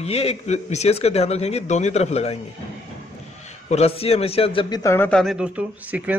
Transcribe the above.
ये एक विशेष कर ध्यान रखेंगे, दोनों तरफ लगाएंगे। और रस्सी हमेशा जब भी ताना ताने दोस्तों सीक्वेंस।